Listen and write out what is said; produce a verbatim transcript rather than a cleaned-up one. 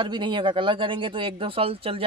भी नहीं होगा। कलर करेंगे तो एक दो साल चल जाए।